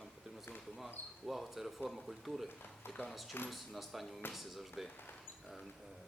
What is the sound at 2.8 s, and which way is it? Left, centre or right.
Speech, left.